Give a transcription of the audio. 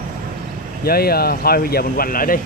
Với thôi bây giờ mình hoành lại đi.